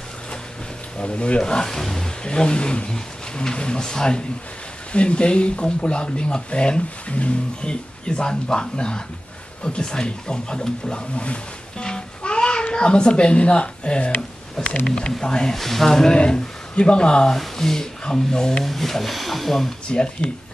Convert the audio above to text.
Halleluiah. Kei hong ding hi, hong ding masa hi ding. In kei kong pulak ding a pen, hih i zan vakna tawh kisai tawmkhat hong pulak nuam hi. A masa pen in ah, Pasian minthang ta hen. Amen. Hih banga hih khangno hi ta leh a kuamah ciat hi.